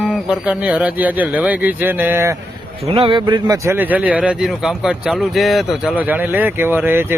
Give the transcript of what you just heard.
પ્રકારની હરાજી આજે લેવાઈ ગઈ છે ને જૂના વેબ્રિજમાં છેલ્લી છેલ્લી હરાજીનું કામકાજ ચાલુ છે. તો ચાલો જાણી લઈએ કેવા રહે છે.